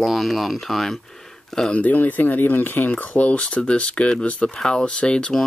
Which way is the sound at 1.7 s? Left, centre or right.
Left.